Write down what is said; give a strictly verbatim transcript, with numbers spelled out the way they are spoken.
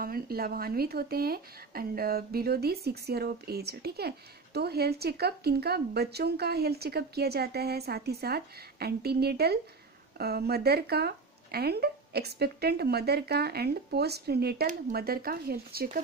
लाभान्वित होते हैं and below the six year of age, ठीक है। तो हेल्थ चेकअप किनका, बच्चों का हेल्थ चेकअप किया जाता है, साथ ही साथ एंटीनेटल मदर का and expectant mother का and post natal mother का हेल्थ चेकअप।